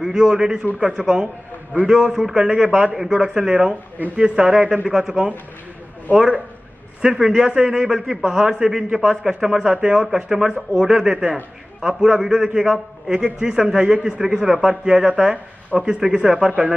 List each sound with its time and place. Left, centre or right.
0.0 s a man's voice: centre
1.9 s a man's voice: centre
4.8 s a man's voice: centre
6.1 s a man's voice: right
16.4 s speech: right